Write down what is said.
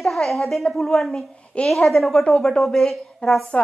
හැදෙන්න පුළුවන්නේ. ඒ හැදෙනකොට ඔබට ඔබේ රස්සා.